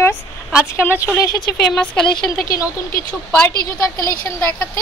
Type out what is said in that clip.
আজকে আমরা চলে এসেছি ফেমাস কালেকশন থেকে নতুন কিছু পার্টি জুতার কালেকশন দেখাতে।